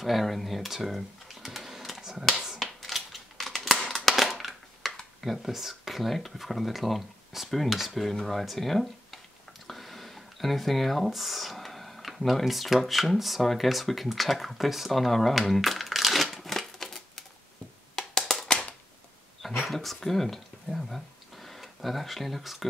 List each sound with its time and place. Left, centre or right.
0.0 s typing: centre
2.6 s a sound: centre
3.8 s crushing: centre
5.2 s speech: centre
18.2 s a sound: centre
19.6 s speech: centre